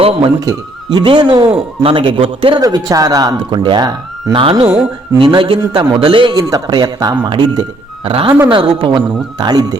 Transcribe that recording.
Monkey, ಇದೇನು ನನಗೆ ಗೊತ್ತಿರದ ವಿಚಾರ ಅಂದುಕೊಂಡ್ಯಾ? ನಾನು ನಿನಗಿಂತ ಮೊದಲೇ ಇಂಥ ಪ್ರಯತ್ನ ಮಾಡಿದ್ದೆ. ರಾಮನ ರೂಪವನ್ನು ತಾಳಿದ್ದೆ.